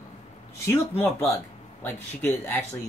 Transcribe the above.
She looked more bug. Like she could actually